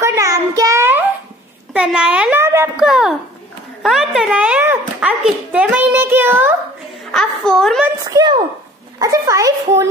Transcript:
आपका नाम क्या है? तनाया नाम है आपका? हाँ तनाया, आप कितने महीने के हो? आप 4 मंथ्स के हो? अच्छा 5 होने।